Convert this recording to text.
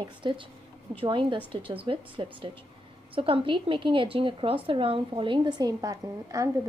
Next stitch, join the stitches with slip stitch. So complete making edging across the round following the same pattern, and we